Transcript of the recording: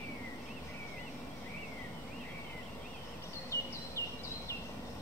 (no speech)